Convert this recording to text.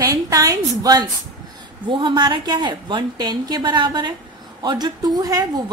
10 times once वो हमारा क्या है, 110 के बराबर है, और जो 2 है वो।